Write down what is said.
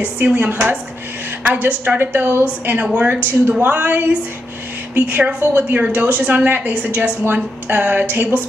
Psyllium husk. I just started those, and a word to the wise, be careful with your dosage on that. They suggest 1 tablespoon.